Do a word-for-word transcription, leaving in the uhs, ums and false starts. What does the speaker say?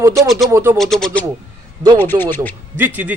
দেবো দেবো দেবো দেবো দেবো দেবো দেবো দেবো, দিচ্ছি দিচ্ছি।